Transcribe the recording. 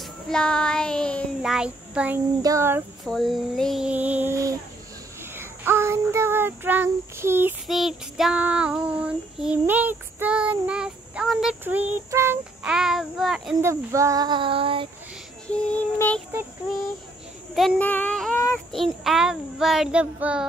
Fly like wonderfully. On the trunk he sits down. He makes the nest on the tree trunk ever in the world. He makes the nest in ever the world.